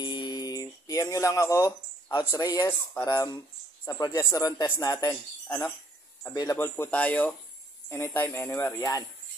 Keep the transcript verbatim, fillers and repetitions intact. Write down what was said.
I-P M nyo lang ako, Ouch Reyes, para sa progesterone test natin. Ano? Available po tayo anytime, anywhere. Yan.